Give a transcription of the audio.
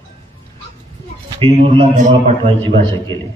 पेनूरला गबाळ पाठवायची भाषा केली.